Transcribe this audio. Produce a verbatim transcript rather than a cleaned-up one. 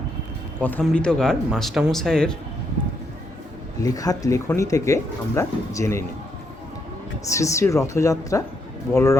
কথামৃতকার মাস্টারমশাইয়ের লেখা লেখনী থেকে আমরা জেনে নিই। শ্রী শ্রী রথযাত্রা বলরাম।